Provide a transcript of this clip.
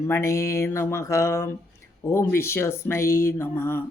ബ്രഹ്മണേ നമഃ. ഓം വിശ്വസ്മൈ നമഃ.